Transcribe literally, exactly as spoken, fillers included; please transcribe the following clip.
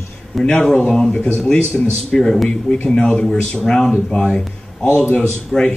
We're never alone because at least in the spirit, we, we can know that we're surrounded by all of those great.